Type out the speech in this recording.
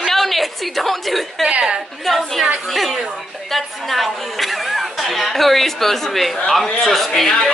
No, Nancy, don't do that. Yeah. No, Nancy. You. That's not you. Who are you supposed to be? I'm supposed to be.